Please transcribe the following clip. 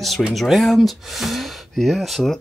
Swings round. Yeah, so that.